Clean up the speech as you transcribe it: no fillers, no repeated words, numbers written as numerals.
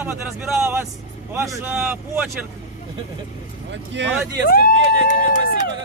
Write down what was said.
Разбирала ваш почерк. Молодец, терпение тебе, спасибо.